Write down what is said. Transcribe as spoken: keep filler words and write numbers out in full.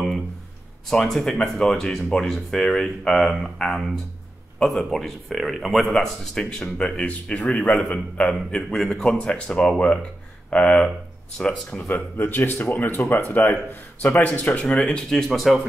Scientific methodologies and bodies of theory um, and other bodies of theory, and whether that's a distinction that is, is really relevant um, within the context of our work. Uh, so that's kind of the, the gist of what I'm going to talk about today. So basic structure, I'm going to introduce myself.